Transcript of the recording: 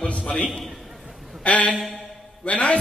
Money. And when I